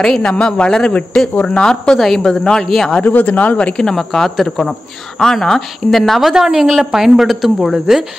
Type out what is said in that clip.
நம்ம வளர விட்டு ஒரு 40-50 நாள், ஏன் 60 நாள் வரைக்கும் நம்ம காத்திருக்கணும். ஆனால் இந்த நவதானியங்களை பயன்படுத்தும் பொழுது